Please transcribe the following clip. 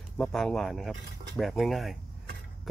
มะปรางหวานนะครับ แบบง่ายๆ